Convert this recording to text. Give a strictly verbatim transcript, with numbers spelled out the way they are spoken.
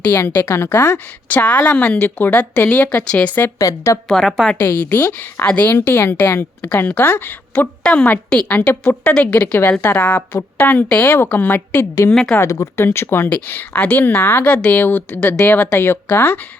అంటే కనుక చాలామంది కూడా తెలియక చేసే పెద్ద పొరపాటే ఇది. అదేంటి అంటే కనుక పుట్ట మట్టి అంటే పుట్ట దగ్గరికి వెళ్తారా? ఆ పుట్ట అంటే ఒక మట్టి దిమ్మె కాదు, గుర్తుంచుకోండి. అది నాగదేవు దేవత యొక్క.